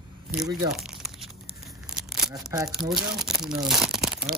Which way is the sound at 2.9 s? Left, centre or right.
Centre.